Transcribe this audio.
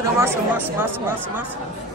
Massa, massa, massa, massa, massa.